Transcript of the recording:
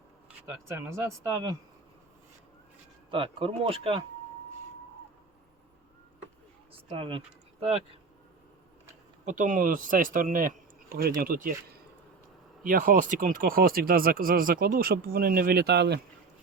Так, це назад ставимо. Так, кормушка. Ставимо так. Потім з цієї сторони, покажіть, тут є. Я холстиком тако холстик, да, закладу, щоб вони не вилітали.